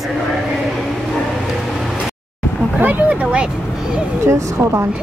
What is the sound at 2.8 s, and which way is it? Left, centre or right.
Speech, right.